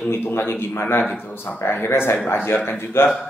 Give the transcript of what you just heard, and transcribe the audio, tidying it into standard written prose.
Hitungannya gimana gitu. Sampai akhirnya saya ajarkan juga.